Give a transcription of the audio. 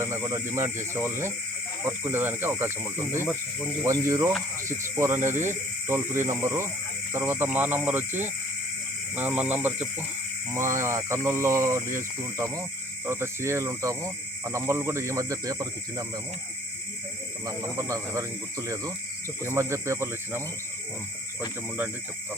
అయినా కూడా డిమాండ్ చేసే వాళ్ళని పట్టుకునేదానికి అవకాశం ఉంటుంది. 1064 అనేది toll free number. తర్వాత మా నంబర్ వచ్చి, మా నంబర్ చెప్పు. మా కర్నూలులో డిఎస్పీ ఉంటాము, తర్వాత సిఐలు ఉంటాము. ఆ నంబర్లు కూడా ఈ మధ్య పేపర్కి ఇచ్చినాము మేము. నా నంబర్ నాకు సరిగ్గా గుర్తులేదు. ఈ మధ్య పేపర్లు ఇచ్చినాము. కొంచెం ఉండండి, చెప్తాను.